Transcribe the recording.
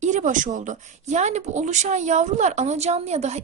İribaş oldu. Yani bu oluşan yavrular ana canlıya daha